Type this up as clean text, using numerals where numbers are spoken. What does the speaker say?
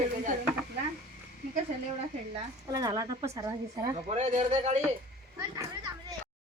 खेळून टाकला. मग कशाला एवढा खेळला? चला, झाला आता पसारा गिसारा. नको रे, देर दे काळी.